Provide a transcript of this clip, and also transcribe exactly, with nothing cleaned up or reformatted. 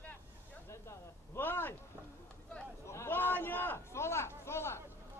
Вань! Ваня! Соло, соло!